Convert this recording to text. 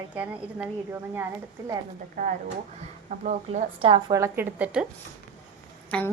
കഴിക്കാൻ ഇരുന്ന വീഡിയോ ഒന്നും ഞാൻ എടുത്തില്ലായിരുന്നു. ഇതൊക്കെ ആരോ ബ്ലോക്കിൽ സ്റ്റാഫുകളൊക്കെ എടുത്തിട്ട്.